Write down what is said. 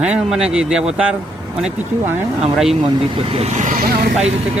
হ্যাঁ, মানে কি দেবতার অনেক কিছু আমরা এই মন্দির করতে আছি। তখন আমরা বাইরে থেকে।